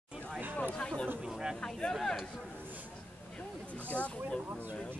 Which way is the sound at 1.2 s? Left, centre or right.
Centre.